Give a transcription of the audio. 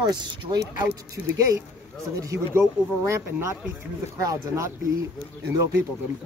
Straight out to the gate so that he would go over a ramp and not be through the crowds and not be in the people. The